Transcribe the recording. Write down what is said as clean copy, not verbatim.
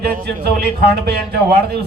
चिंचवली खांडपे यांच्या वाढदिवस.